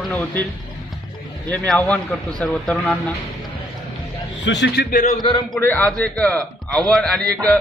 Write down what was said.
पूर्ण होतील, हे मी आव्हान करतो सर्व तरुणांना. सुशिक्षित बेरोजगारांपुढे आज एक आव्हान आणि एक.